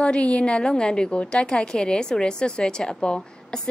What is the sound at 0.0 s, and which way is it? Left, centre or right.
A woman's voice, left.